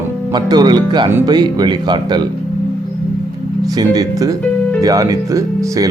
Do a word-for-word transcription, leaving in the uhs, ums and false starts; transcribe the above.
மற்றவர்களுக்கு அன்பை வெளிக்காட்டல். சிந்தித்து தியானித்து செயல்.